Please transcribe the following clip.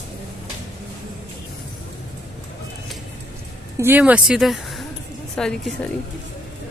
ये मस्जिद है सारी की सारी।